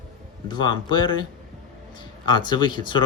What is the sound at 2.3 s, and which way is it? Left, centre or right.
Speech, centre.